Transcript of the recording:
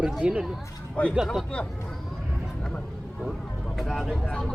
Original. Bigat ah.